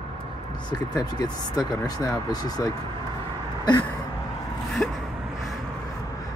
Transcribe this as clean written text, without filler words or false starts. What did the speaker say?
The second time she gets stuck on her snout, but she's like.